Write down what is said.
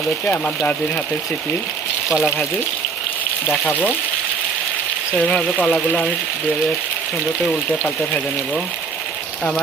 আপনাদেরকে আমার দাদির হাতের স্মৃতির কলা ভাজি দেখাবো। সেইভাবে কলাগুলো আমি সুন্দর করে উল্টে পাল্টে ভেজে নেব। আমার।